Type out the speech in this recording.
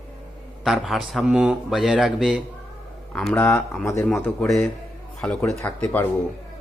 তার ভারসাম্য বজায় রাখবে। আমরা আমাদের মতো করে ভালো করে থাকতে পারবো।